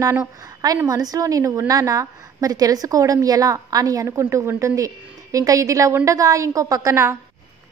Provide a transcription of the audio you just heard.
ఆయన మనసులో నేను ఉన్నానా, మరి తెలుసుకోవడం ఎలా అని అనుకుంటూ ఉంటుంది. ఇంకా ఇదిలా ఉండగా ఇంకో పక్కన.